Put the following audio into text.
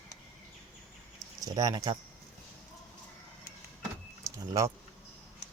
ใช้ได้นะครับ Unlock.